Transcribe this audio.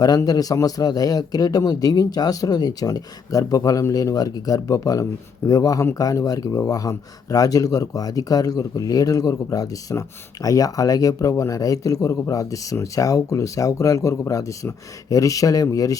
వారందరి సంవత్సరాల దయా కిరీటము దీవించి ఆశీర్వదించండి. గర్భఫలం లేని వారికి గర్భఫలం, వివాహం కాని వారికి వివాహం, రాజుల కొరకు, అధికారుల కొరకు, లీడర్ల కొరకు ప్రార్థిస్తున్నాం అయ్యా. అలాగే ప్రభు నా రైతుల కొరకు ప్రార్థిస్తున్నాం, సేవకులు సేవకురాల కొరకు ప్రార్థిస్తున్నాం. యెరూషలేము.